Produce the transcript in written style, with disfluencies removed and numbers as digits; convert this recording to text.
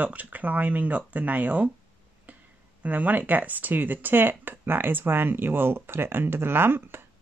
Climbing up the nail. And then when it gets to the tip, that is when you will put it under the lamp.